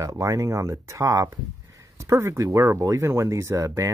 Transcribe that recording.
Lining on the top, it's perfectly wearable, even when these